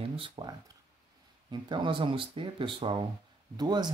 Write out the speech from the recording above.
Menos 4. Então, nós vamos ter, pessoal, duas